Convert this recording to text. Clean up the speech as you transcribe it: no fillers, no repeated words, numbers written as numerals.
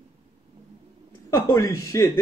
Holy shit.